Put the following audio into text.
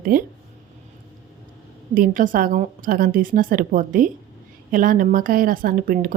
దీంట్లో సగం సగం తీసినా సరిపోద్ది. ఇలా నిమ్మకాయ రసాన్ని పిండుకుని.